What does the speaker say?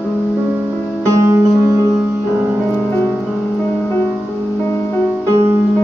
(no speech)